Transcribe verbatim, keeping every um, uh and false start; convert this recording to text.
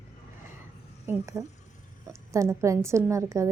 ఇంకా తన ఫ్రెండ్స్ ఉన్నారు కదా.